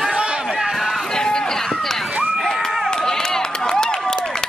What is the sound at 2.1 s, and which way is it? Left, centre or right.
Run, right.